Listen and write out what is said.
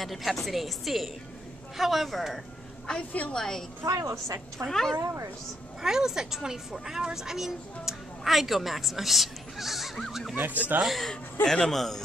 Pepcid AC. However, I feel like Prilosec 24 hours. Prilosec 24 hours. I mean, I'd go maximum. Next up, enemas.